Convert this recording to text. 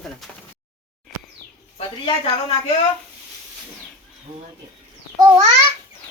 પત્રીજા ચાલો નાખ્યો. ઓવા.